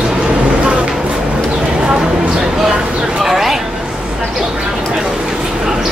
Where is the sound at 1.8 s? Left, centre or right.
Right.